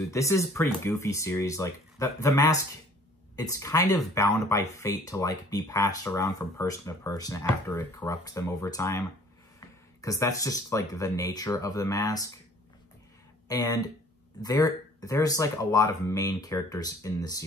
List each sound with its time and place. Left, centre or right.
0.1 s speech: centre
13.5 s speech: centre